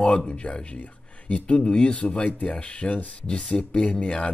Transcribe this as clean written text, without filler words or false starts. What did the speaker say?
Modo de agir. E tudo isso vai ter a chance de ser permeado.